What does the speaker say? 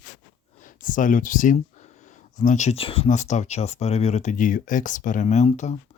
Салют всім! Значить, настав час перевірити дію експеримента.